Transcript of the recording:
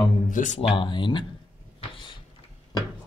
This line.